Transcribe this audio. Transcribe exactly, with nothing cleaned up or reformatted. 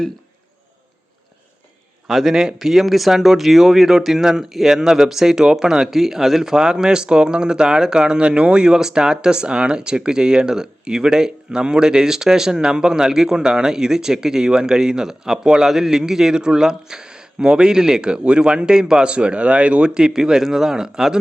അതിനെ P M Kisan dot G O V dot in എന്ന website ഓപ്പണാക്കി അതിൽ farmers കോർണറിന് താഴെ കാണുന്ന no your status ആണ് ചെക്ക് ചെയ്യേണ്ടത്. ഇവിടെ നമ്മുടെ രജിസ്ട്രേഷൻ നമ്പർ നൽകിക്കൊണ്ടാണ് ഇത് ചെക്ക് ചെയ്യുവാൻ കഴിയുന്നത്. അപ്പോൾ അതിൽ ലിങ്ക് ചെയ്തിട്ടുള്ള മൊബൈലിലേക്ക് ഒരു one time password, അതായത് O T P വരുന്നതാണ്. അത്.